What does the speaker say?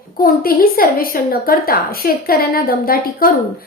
कोणतेही सर्वेक्षण न करता शेतकऱ्यांना दमदाटी करून.